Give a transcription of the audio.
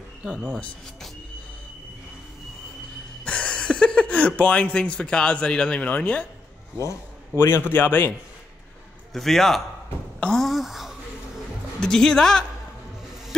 Oh, nice. Buying things for cars that he doesn't even own yet? What? What are you going to put the RB in? The VR. Oh. Did you hear that?